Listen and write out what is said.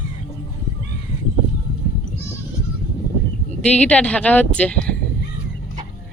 দিঘিটা ঢাকা হচ্ছে।